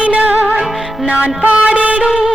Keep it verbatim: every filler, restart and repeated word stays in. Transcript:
நான் நான் பாடிடும்.